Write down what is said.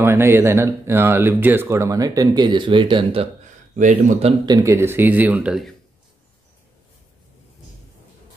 అయినా ఏదైనా లిఫ్ట్ చేసుకోవడం అనేది 10 kgs wait, ఎంత వెయిట్ మొత్తం 10 kgs easy ఉంటుంది.